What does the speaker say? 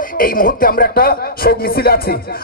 এই মুহূর্তে আমরা একটা শোক মিছিলে আছি।